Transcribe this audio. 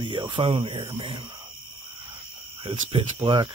The phone here, man. It's pitch black.